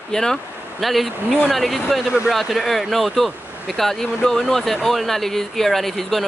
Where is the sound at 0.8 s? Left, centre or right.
Centre.